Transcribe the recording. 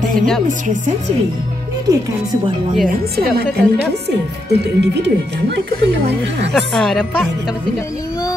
Sedap. Mesra Sensori menyediakan sebuah ruang yang selamat dan inklusif untuk individu yang berkeperluan khas. Ha, nampak betapa sedapnya.